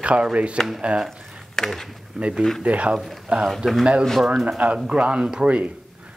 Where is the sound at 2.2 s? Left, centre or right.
Centre.